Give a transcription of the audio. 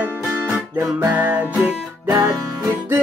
The magic that you do.